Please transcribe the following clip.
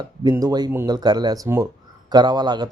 बिंदुबाई मंगल कार्यालयासमोर करावा लागत.